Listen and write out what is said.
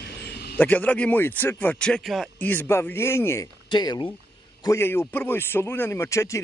Dakle, dragi moji, crkva čeka izbavljenje telu koje je u prvoj Solunjanima 4.